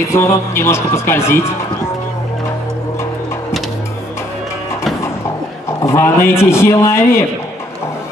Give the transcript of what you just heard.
Зону, немножко поскользить. 180 heel nine whip.